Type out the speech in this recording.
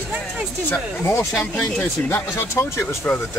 So, more champagne tasting. That was, I told you it was further down.